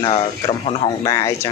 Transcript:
ក្រុមហ៊ុន Honda អីចឹង។